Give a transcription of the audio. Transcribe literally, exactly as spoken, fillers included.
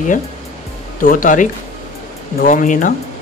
है दो तारीख नौवां महीना।